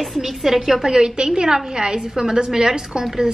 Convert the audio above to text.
Esse mixer aqui eu paguei R$ 89 e foi uma das melhores compras,